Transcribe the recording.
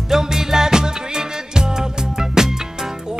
Don't be like the greedy dog.